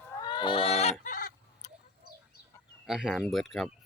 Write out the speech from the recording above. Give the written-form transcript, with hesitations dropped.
เพราะว่าอาหารเบิดครับ